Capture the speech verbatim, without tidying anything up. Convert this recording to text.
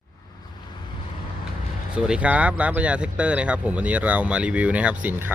สวัสดีครับ ร้านปัญญาแทรกเตอร์นะครับผมวันนี้เรามารีวิวนะครับสินค้า